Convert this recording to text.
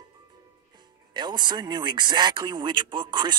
Elsa knew exactly which book Chris.